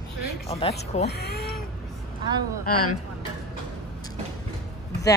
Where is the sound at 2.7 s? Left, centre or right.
Left.